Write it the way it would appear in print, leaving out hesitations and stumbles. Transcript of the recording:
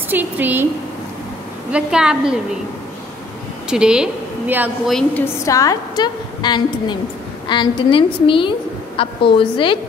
63 Vocabulary. Today we are going to start antonyms. Antonyms means opposite.